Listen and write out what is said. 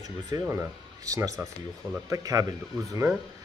Bo'lsak, mana hech narsasi yo'q holatda kabelni o'zini.